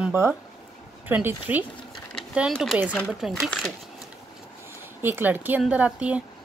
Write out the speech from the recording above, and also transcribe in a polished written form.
Number 23, turn to page number 24. एक लड़की अंदर आती है।